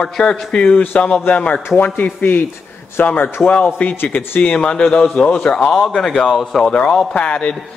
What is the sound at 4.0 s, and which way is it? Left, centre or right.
Speech, left.